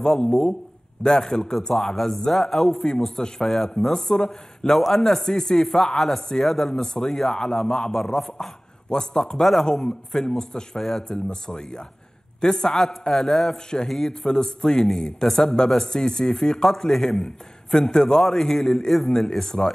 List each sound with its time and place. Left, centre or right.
0.0 s a man's voice: centre
5.9 s a man's voice: centre
8.9 s a man's voice: centre
9.4 s a man's voice: centre